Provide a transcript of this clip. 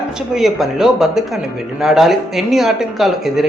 ప్రారంభించబోయే పనిలో బద్ధకాన్ని విడనాడాలి. ఎన్ని ఆటంకాలు ఎదురై